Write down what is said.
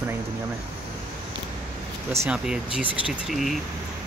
बनाई है दुनिया में। बस यहाँ पे ये G63।